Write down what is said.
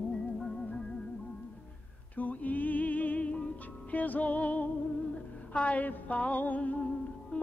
To each his own, I found.